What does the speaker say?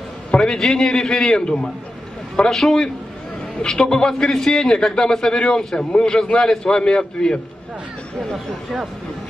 Проведение референдума. Прошу, чтобы в воскресенье, когда мы соберемся, мы уже знали с вами ответ.